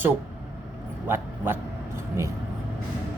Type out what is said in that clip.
สุข วัดนี่